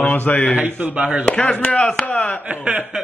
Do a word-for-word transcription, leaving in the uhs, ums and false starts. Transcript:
I'm gonna say is, how you feel about her as a Catch me outside. Oh.